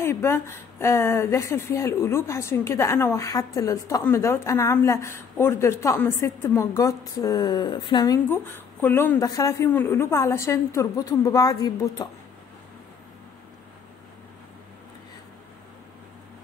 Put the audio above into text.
هيبقى داخل فيها القلوب، عشان كده أنا وحدت للطقم دوت. أنا عامله order طقم 6 مجات فلامينجو كلهم مدخله فيهم القلوب علشان تربطهم ببعض يبقوا طقم.